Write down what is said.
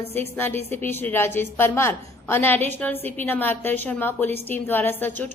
6ના DCP Shri Rajesh Parmar અને additional સીપીના માર્ગદર્શનમાં police team દ્વારા સચોટ.